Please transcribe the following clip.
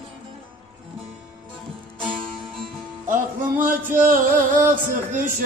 Aklıma çok sık düşer.